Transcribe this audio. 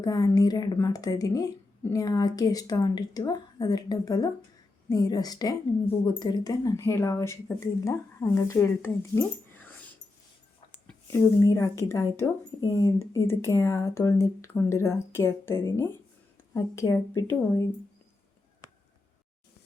ನೀರು ಆ್ಯಡ್ ಮಾಡ್ತಾಯಿದ್ದೀನಿ. ಅಕ್ಕಿ ಎಷ್ಟು ತೊಗೊಂಡಿರ್ತೀವೋ ಅದರ ಡಬ್ಬಲು ನೀರು ಅಷ್ಟೇ. ನಿಮಗೂ ಗೊತ್ತಿರುತ್ತೆ, ನಾನು ಹೇಳೋ ಅವಶ್ಯಕತೆ ಇಲ್ಲ, ಹಾಗಾಗಿ ಹೇಳ್ತಾಯಿದ್ದೀನಿ. ಇವಾಗ ನೀರು ಹಾಕಿದ್ದಾಯಿತು. ಇದಕ್ಕೆ ತೊಳೆದಿಟ್ಕೊಂಡಿರೋ ಅಕ್ಕಿ ಹಾಕ್ತಾಯಿದ್ದೀನಿ. ಅಕ್ಕಿ ಹಾಕ್ಬಿಟ್ಟು.